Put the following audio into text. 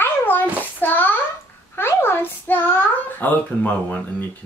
I want some. I want some. I'll open my one and you can.